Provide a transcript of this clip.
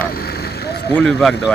School વિભાગ દ્વારા.